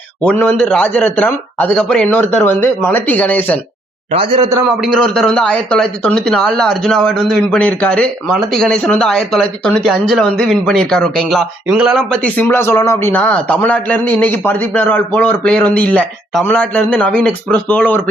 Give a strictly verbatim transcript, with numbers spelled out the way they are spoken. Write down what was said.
ஒன்று வந்து ராஜரத்னம், அதுக்கப்புறம் இன்னொருத்தர் வந்து மனத்தி கணேசன். ராஜரத்னம் அப்படிங்கிற ஒருத்தர் வந்து ஆயிரத்தி தொள்ளாயிரத்தி தொண்ணூத்தி நாலுல அர்ஜுனா அவார்டு வந்து வின் பண்ணியிருக்காரு. மனத்தி கணேசன் வந்து ஆயிரத்தி தொள்ளாயிரத்தி தொண்ணூத்தி அஞ்சுல வந்து வின் பண்ணியிருக்காரு, ஓகேங்களா? இவங்களெல்லாம் பத்தி சிம்பிளா சொல்லணும் அப்படின்னா, தமிழ்நாட்டுல இருந்து இன்னைக்கு பர்தீப் நர்வால் போல ஒரு பிளேயர் வந்து இல்ல. தமிழ்நாட்டுல இருந்து நவீன் எக்ஸ்பிரஸ் போல ஒரு.